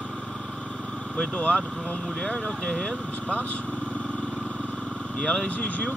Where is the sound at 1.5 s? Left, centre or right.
Left.